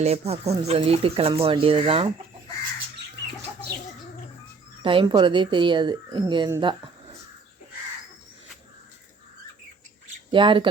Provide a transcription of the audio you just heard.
வேலையை பார்க்கணும்னு சொல்லிட்டு கிளம்ப வேண்டியது தான். டைம் போகிறதே தெரியாது இங்கே இருந்தால். யார்?